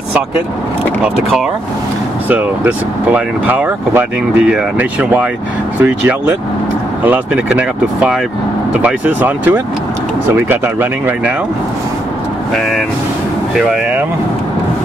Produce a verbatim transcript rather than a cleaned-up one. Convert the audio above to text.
Socket of the car. So this is providing the power, providing the uh, nationwide three G outlet. Allows me to connect up to five devices onto it. So we got that running right now. And here I am.